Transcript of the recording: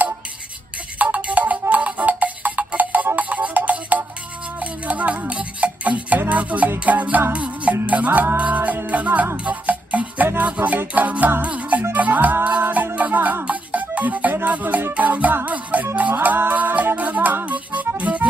En la mar, mi pena podía calmar, en la mar, en la mar, mi pena podía calmar, en la mar, en la mar, mi pena podía calmar, en la mar, en la mar.